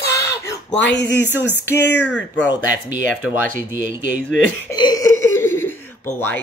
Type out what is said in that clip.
Why is he so scared? Bro, that's me after watching DA games, man. But why